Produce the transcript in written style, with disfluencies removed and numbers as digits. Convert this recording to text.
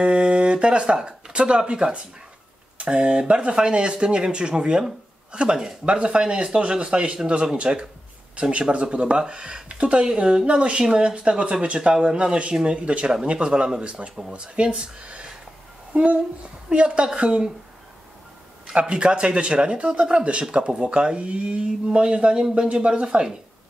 Teraz tak, co do aplikacji. Bardzo fajne jest w tym, nie wiem, czy już mówiłem, chyba nie. Bardzo fajne jest to, że dostaje się ten dozowniczek, co mi się bardzo podoba. Tutaj nanosimy, z tego co wyczytałem, nanosimy i docieramy. Nie pozwalamy wyschnąć powłoce. Więc no, jak tak aplikacja i docieranie, to naprawdę szybka powłoka i moim zdaniem będzie bardzo fajnie.